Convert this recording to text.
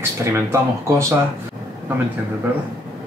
Experimentamos cosas. No me entiendes, ¿verdad?